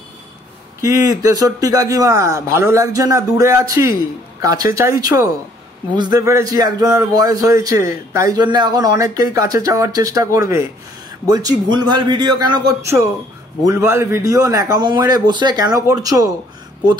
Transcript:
কি 63 কাকিমা, ভালো লাগছে না? দূরে আছি, কাছে চাইছো? বুঝতে পেরেছি একজনের বয়স হয়েছে, তাই জন্য এখন অনেককেই কাছে চাওয়ার চেষ্টা করবে। বলছি ভুলভাল ভিডিও কেন করছো? ভুলভাল ভিডিও ন্যাকামো মেরে বসে কেন করছো?